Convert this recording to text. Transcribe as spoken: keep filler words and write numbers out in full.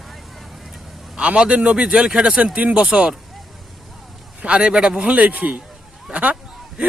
আমাদের নবী জেল খেটেছেন তিন বছর। আরে বেটা, বললে কি, হ্যাঁ?